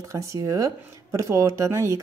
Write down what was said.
Жатқан себебі бір ортадан екі.